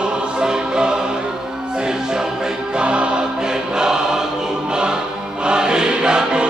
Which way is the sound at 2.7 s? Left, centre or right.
Right.